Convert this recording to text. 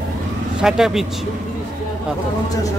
60 টাকা পিস। আচ্ছা।